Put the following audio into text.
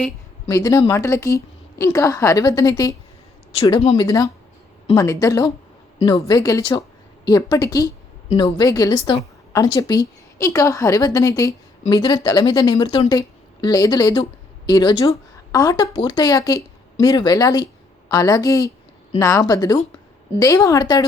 మిథున మాటలకి ఇంకా హరివర్ధనైతే, చూడమ్మ మిథున, మనిద్దరిలో నువ్వే గెలిచావు, ఎప్పటికీ నువ్వే గెలుస్తావు అని చెప్పి ఇంకా హరివర్ధనైతే మిథున తల మీద నిమురుతుంటే, లేదు లేదు, ఈరోజు ఆట పూర్తయ్యాకే మీరు వెళ్ళాలి, అలాగే నా బదులు దేవ ఆడతాడు.